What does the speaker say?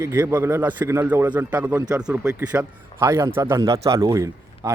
घे बगलेला सिग्नल जवळच आणि टाक 200-400 रुपये खिशात, हा यांचा धंदा चालू होईल.